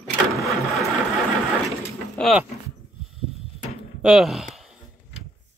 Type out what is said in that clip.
Ah.